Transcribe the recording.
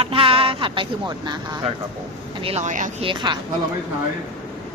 ถ้าถัดไปคือหมดนะคะ ใช่ครับผม อันนี้100โอเคค่ะ ถ้าเราไม่ใช้